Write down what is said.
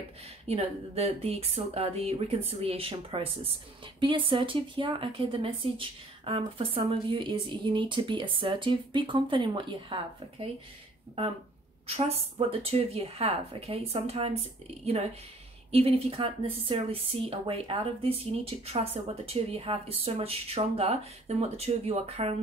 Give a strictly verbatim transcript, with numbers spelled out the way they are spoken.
you know, the, the, uh, the reconciliation process. Be assertive here, okay? The message um, for some of you is you need to be assertive. Be confident in what you have, okay? Um, trust what the two of you have, okay? Sometimes, you know, even if you can't necessarily see a way out of this, you need to trust that what the two of you have is so much stronger than what the two of you are currently.